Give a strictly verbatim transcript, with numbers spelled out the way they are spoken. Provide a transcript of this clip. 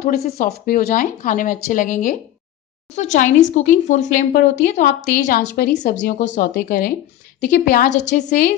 थोड़े से सॉफ्ट भी हो जाएं, खाने में अच्छे लगेंगे। दोस्तों Chinese cooking full flame पर होती है, तो आप तेज आंच पर ही सब्जियों को सौते करें। देखिए प्याज अच्छे से।